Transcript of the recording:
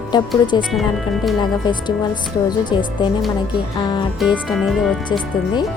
అప్పుడు చేసిన దానికంటే ఇలాగ ఫెస్టివల్స్ రోజు చేస్తేనే మనకి ఆ టేస్ట్ అనేది వచ్చేస్తుంది.